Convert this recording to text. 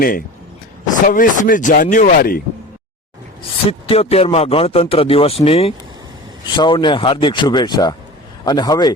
26મી જાન્યુઆરી 77માં ગણતંત્ર દિવસની સૌને હાર્દિક શુભેચ્છા. અને હવે